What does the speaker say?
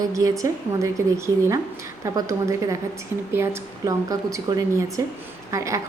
গিয়েছে, তোমাদেরকে দেখিয়ে দিলাম। তারপর তোমাদেরকে দেখাচ্ছি এখানে পেঁয়াজ লঙ্কা কুচি করে নিয়েছে। আর এখন।